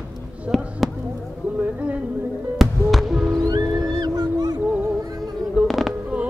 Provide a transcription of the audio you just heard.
させてごめんね。もう二度と。